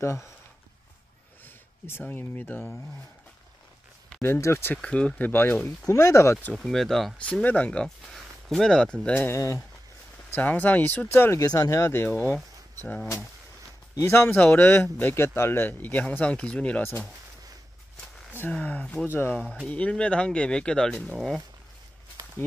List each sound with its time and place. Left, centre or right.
0.0 s speech: left
1.4 s speech: left
4.2 s speech: left
4.8 s speech: centre
5.9 s speech: left
6.5 s speech: centre
7.2 s speech: centre
8.1 s speech: centre
9.3 s speech: left
10.3 s speech: left
11.4 s speech: left
13.9 s speech: left; by 16.8 s centre
18.5 s speech: centre
19.7 s speech: centre